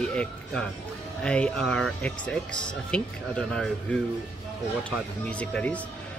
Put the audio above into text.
ARXX, I think. I don't know who or what type of music that is.